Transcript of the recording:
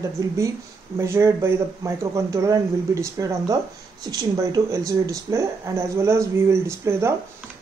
That will be measured by the microcontroller and will be displayed on the 16:2 LCD display, and as well as we will display the